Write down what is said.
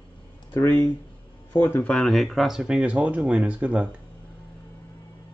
3. Fourth and final hit. Cross your fingers, hold your winners. Good luck.